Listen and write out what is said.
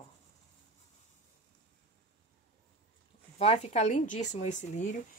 Vai ficar lindíssimo esse lírio.